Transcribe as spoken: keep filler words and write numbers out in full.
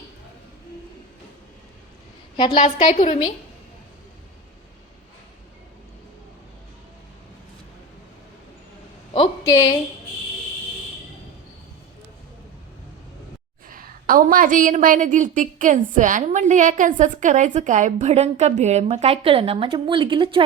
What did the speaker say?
ह्यातलं आज काय करू मी? ओके. अहो, माझ्या येनबाईने दिली ती कंस आणि म्हणलं या कंसाच करायचं काय, भडंग का भेळ, मग काय कळना. माझ्या मुलगीला.